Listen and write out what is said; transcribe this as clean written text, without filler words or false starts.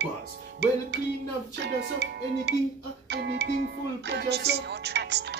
Well clean up cheddar, so anything, anything full pleasure, so. Purchase your tracks today.